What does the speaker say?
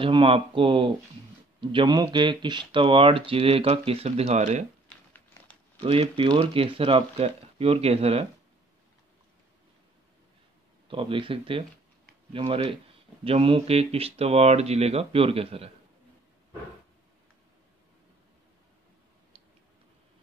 हम आपको जम्मू के किश्तवाड़ ज़िले का केसर दिखा रहे हैं। तो ये प्योर केसर आपका प्योर केसर है। तो आप देख सकते हैं ये हमारे जम्मू के किश्तवाड़ ज़िले का प्योर केसर है।